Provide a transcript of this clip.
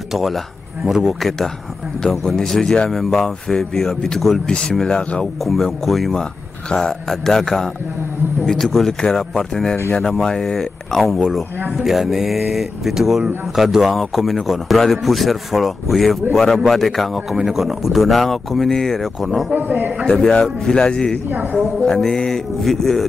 Tɔgɔ la Modibo Keyita. Donc nisɔndiya min b'an fɛ bi ka B2Gold bisimila ka u kunbɛn ko ɲuman, ka a da kan B2Gold kɛra partenaire ɲɛnama ye anw bolo yanni B2Gold ka don an ka commune kɔnɔ. Droit de poussière fɔlɔ, u ye baaraba de k'an ka commune kɔnɔ. U donna an ka commune yɛrɛ kɔnɔ, Dabiya village ani.